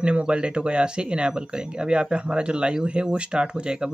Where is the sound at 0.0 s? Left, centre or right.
Right.